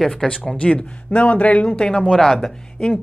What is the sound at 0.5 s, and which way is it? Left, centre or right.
Speech, left.